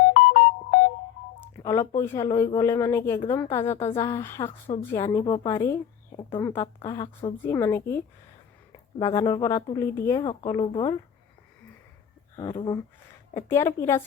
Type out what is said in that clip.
অলপ পইচা লৈ গ'লে মানে কি একদম তাজা তাজা শাক চব্জি আনিব পাৰি, একদম টাটকা শাক চব্জি, মানে কি বাগানৰ পৰা তুলি দিয়ে সকলোবোৰ। আৰু এতিয়া আৰু।